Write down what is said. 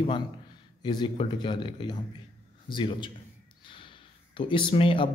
1 is equal to क्या आ जाएगा यहाँ पे 0 जो है। तो इसमें अब।